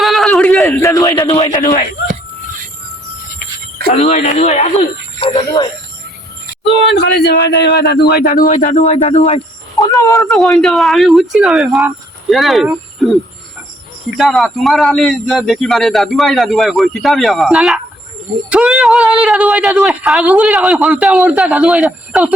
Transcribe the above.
খালি হুড়ি দাদু ভাই, দাদু ভাই, দাদু ভাই। দাদু ভাই, দাদু ভাই, আসুন। দাদু ভাই। কোন খালি যে ভাই, দাদু ভাই, দাদু ভাই, দাদু ভাই, দাদু ভাই, দাদু ভাই। অত বড় তো কইন দেবো, আমি বুঝছি না ব্যাপার। এরে, কিতা বা, তোমার আলি যে দেখি মানে দাদু ভাই, দাদু ভাই কই, কিতা বিয়া বা? না, না। তুমি এখন আলি দাদু ভাই, দাদু ভাই, আগুলি কই, হরতা মরতা দাদু ভাই।